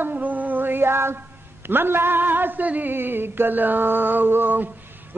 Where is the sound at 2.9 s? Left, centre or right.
Right.